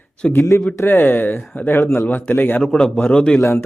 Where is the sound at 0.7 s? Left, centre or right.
Left.